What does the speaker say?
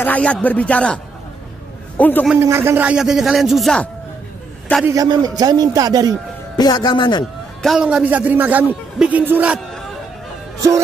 Rakyat berbicara. Untuk mendengarkan rakyat aja kalian susah. Tadi saya minta dari pihak keamanan, kalau nggak bisa terima kami, bikin surat. Surat.